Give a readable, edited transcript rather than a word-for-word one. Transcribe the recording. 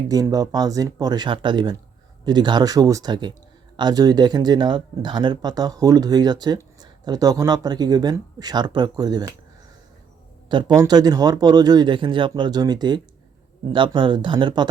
দিন বা 5 দিন পরে সারটা দেবেন যদি গাঢ় সবুজ থাকে। আর যদি দেখেন যে না, ধানের পাতা হলুদ হয়ে যাচ্ছে, তাহলে তখন আপনারা কী করবেন, সার প্রয়োগ করে দেবেন। তার 50 দিন হওয়ার পরও যদি দেখেন যে আপনার জমিতে আপনার ধানের পাতা